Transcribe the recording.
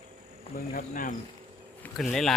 เบิ่งครับน้ำขึ้นหลายๆ